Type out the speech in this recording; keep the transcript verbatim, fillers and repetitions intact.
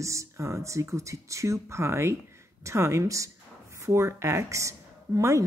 Uh, it's equal to two pi times four x minus.